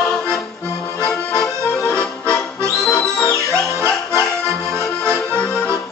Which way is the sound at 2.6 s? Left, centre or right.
Right.